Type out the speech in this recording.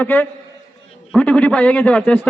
গুটি গুটি পায়ে এগিয়ে যাওয়ার চেষ্টা।